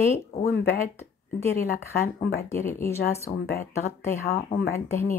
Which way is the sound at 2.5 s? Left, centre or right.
Centre.